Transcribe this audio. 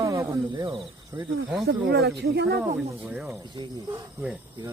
하고 있는데요. 저희도 당황스러워가지고 지금 촬영하고 있는 거예요. 왜?